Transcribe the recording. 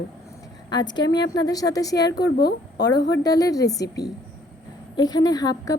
আজকে আমি আপনাদের সাথে শেয়ার করব অড়হর ডালের রেসিপি। এখানে হাফ কাপ।